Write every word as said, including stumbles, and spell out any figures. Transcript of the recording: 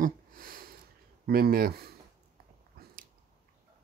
Men øh,